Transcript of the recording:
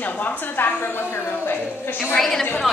Now walk to the back room with her real quick. And where are you going to put all